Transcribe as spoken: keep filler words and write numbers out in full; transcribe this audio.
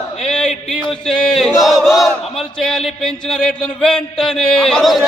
AITUC. అమలు చేయాలి పెంచిన రేట్లను వెంటనే.